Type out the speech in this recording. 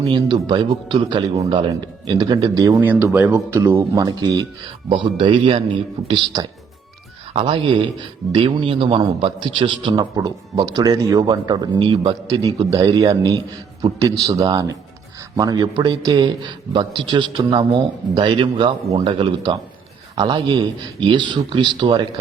యందు భయభక్తులు కలిగి ఉండాలండి. ఎందుకంటే దేవుని యందు భయభక్తులు మనకి బహుధైర్యాన్ని పుట్టిస్తాయి. అలాగే దేవుని యందు మనం భక్తి చేస్తున్నప్పుడు భక్తుడైన యోబు అంటాడు, నీ భక్తి నీకు ధైర్యాన్ని పుట్టించదా అని. మనం ఎప్పుడైతే భక్తి చేస్తున్నామో ధైర్యంగా ఉండగలుగుతాం. అలాగే యేసుక్రీస్తు వారి యొక్క